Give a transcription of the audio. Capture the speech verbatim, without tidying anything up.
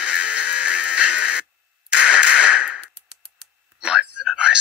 Life in an